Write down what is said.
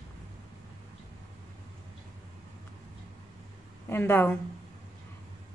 എന്താവും?